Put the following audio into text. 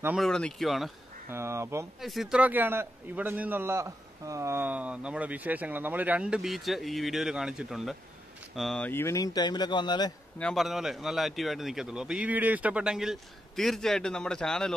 നമ്മളിവിടെ നിൽക്കുവാണ്. അപ്പം ഇത്രയൊക്കെയാണ് ഇവിടെ നിന്നുള്ള നമ്മുടെ വിശേഷങ്ങൾ. നമ്മൾ 2 ബീച്ച് ഈ വീഡിയോയിൽ കാണിച്ചിട്ടുണ്ട്. ഈവനിങ് ടൈമിലൊക്കെ വന്നാലേ ഞാൻ പറഞ്ഞ പോലെ നല്ല ആക്റ്റീവായിട്ട് നിൽക്കത്തുള്ളൂ. അപ്പോൾ ഈ വീഡിയോ ഇഷ്ടപ്പെട്ടെങ്കിൽ തീർച്ചയായിട്ടും നമ്മുടെ ചാനൽ.